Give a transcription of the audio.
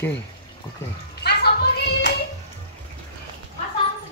Oke. Mas apa ki? Mas.